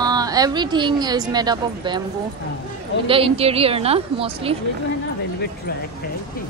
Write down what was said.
Everything is made up of bamboo. The interior, na, mostly. ये जो है ना रेलवे ट्रैक है।